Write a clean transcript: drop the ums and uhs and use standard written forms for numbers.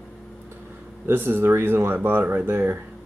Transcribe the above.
This is the reason why I bought it right there.